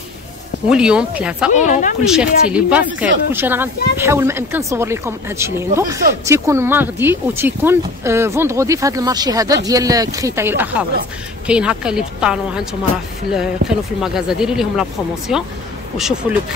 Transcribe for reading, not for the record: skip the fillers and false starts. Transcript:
واليوم 3 اورو. كلشي أختي les baskets كلشي. أنا غنحاول ما أمكن نصور لكم هادشي اللي عنده. تيكون mardi وتيكون vendredi في هذا ال marché هذا ديال كريتاي الأخوات. كاين هكا اللي بال talon، ها أنتم راه كانوا في ال magasin دايرين لهم la promotion، وشوفوا le.